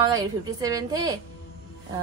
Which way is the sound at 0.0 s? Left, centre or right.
Centre.